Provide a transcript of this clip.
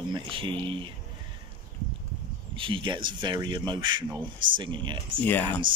He gets very emotional singing it. Yeah. And